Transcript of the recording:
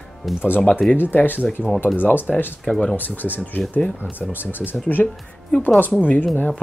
Vamos fazer uma bateria de testes aqui, vamos atualizar os testes, porque agora é um 5600 GT, antes era um 5600G. E o próximo vídeo, né, a